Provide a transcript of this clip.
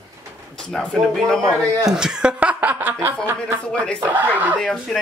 It's not finna be no more. They 4 minutes away. They said, crazy, the damn shit.